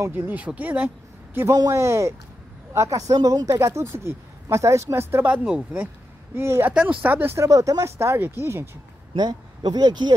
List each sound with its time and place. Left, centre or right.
0.1 s speech: right
1.5 s speech: right
1.8 s speech: right
5.2 s speech: centre
6.3 s speech: right
6.7 s speech: centre
7.3 s speech: right
9.1 s speech: right